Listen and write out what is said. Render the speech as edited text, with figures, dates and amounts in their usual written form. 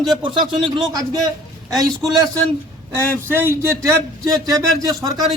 যে প্রশাসনিক লোক আজকে স্কুলে এসেছেন, সেই যে ট্যাবের যে সরকারি।